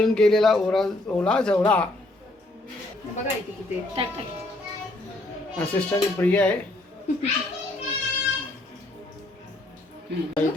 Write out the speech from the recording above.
केलेला ओला जवळा. बघा इथे किती. टाक टाक. असिस्टंट प्रिया आहे.